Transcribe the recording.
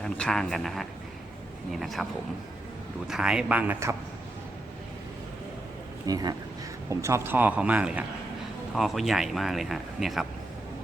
ด้านข้างกันนะฮะ นี่นะครับผม ดูท้ายบ้างนะครับ นี่ฮะ ผมชอบท่อเขามากเลยฮะ ท่อเขาใหญ่มากเลยฮะเนี่ยครับ